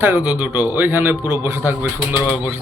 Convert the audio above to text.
থাকে তো দুটো, ওইখানে পুরো বসে থাকবে, সুন্দরভাবে বসে।